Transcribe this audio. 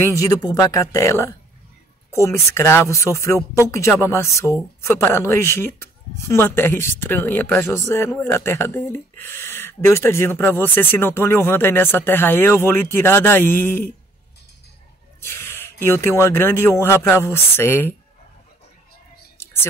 Vendido por bagatela, como escravo, sofreu o pão que o diabo amassou, foi parar no Egito, uma terra estranha para José, não era a terra dele. Deus está dizendo para você, se não estão lhe honrando aí nessa terra, eu vou lhe tirar daí. E eu tenho uma grande honra para você. Se